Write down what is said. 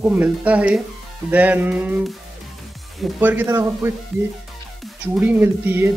मिलता है। Then ऊपर की तरफ आपको एक ये चूड़ी मिलती है।